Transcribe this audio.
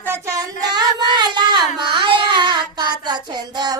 छंद मला माया काचा छंद.